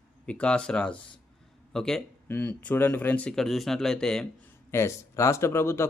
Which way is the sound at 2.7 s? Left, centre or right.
Left.